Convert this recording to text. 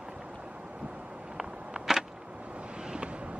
(no speech)